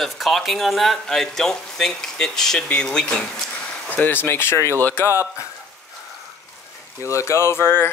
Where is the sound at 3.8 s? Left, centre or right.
Left.